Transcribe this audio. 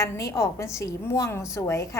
อันนี้ออกเป็นสีม่วงสวยค่ะ